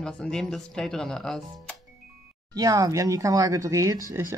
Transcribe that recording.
Was in dem Display drin ist. Ja, wir haben die Kamera gedreht. Ich